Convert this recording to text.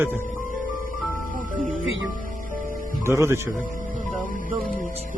У Київ. До родичів, да? Ну, да, до внучки.